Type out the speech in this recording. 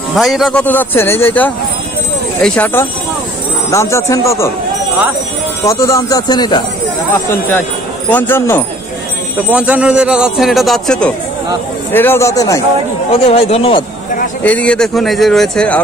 ভাই এটা কত যাচ্ছেন? এই যে এটা, এই শার্টটা দাম চাচ্ছেন কত? কত দাম চাচ্ছেন এটা? 55। তো 55 যেটা যাচ্ছেন এটা যাচ্ছে তো? এটাও দাঁতে নাই। ওকে ভাই ধন্যবাদ। এইদিকে দেখুন এই যে রয়েছে।